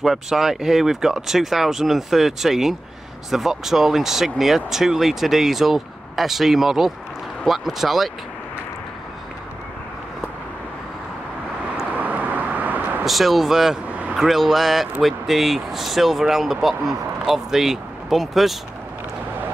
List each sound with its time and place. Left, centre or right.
0.0 s speech: centre
11.9 s vehicle: right
13.0 s speech: centre